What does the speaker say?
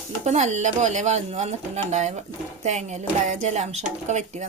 ഇതിപ്പോൾ നല്ല പോലെ വന്നിട്ടുണ്ടായ തേങ്ങയിലുണ്ടായ ജലാംശമൊക്കെ വറ്റി.